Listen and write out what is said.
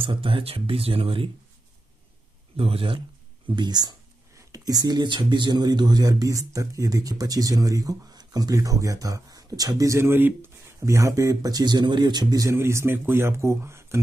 आता है 26 जनवरी 2020। तो इसीलिए 26 जनवरी 2020 तक, ये देखिए 25 जनवरी को कंप्लीट हो गया था। तो 26 जनवरी, अब यहाँ पे 25 जनवरी और 26 जनवरी, इसमें कोई आपको।